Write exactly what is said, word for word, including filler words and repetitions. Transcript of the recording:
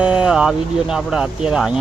આ વિડીયોને આપણે અત્યારે અહીંયા.